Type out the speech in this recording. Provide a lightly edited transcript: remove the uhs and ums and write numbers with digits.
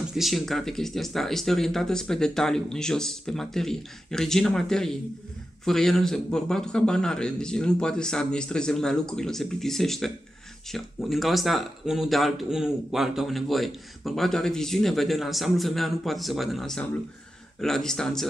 Am scris și în carte chestia asta, este orientată spre detaliu, în jos, spre materie. E regina materiei. Fără el, bărbatul habar n-are, deci el nu poate să administreze lumea lucrurilor, se plictisește. Și din cauza asta, unul de altul, unul cu altul au nevoie. Bărbatul are viziune, vede în ansamblu, femeia nu poate să vadă în ansamblu la distanță.